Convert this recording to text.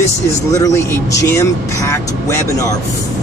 This is literally a jam-packed webinar.